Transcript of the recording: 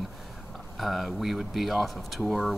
We would be off of tour.